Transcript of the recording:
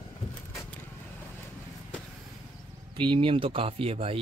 Premium तो काफ़ी है भाई।